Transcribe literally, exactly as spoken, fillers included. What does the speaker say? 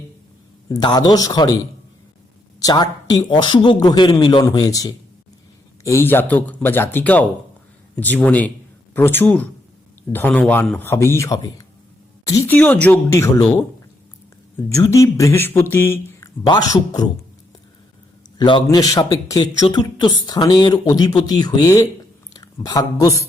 দ্বাদশ ঘরে চারটি অশুভ গ্রহের মিলন হয়েছে, এই জাতক বা জাতিকাও জীবনে প্রচুর ধনবান হবেই হবে। তৃতীয় যোগটি হল, যদি বৃহস্পতি বা শুক্র লগ্নের সাপেক্ষে চতুর্থ স্থানের অধিপতি হয়ে ভাগ্য।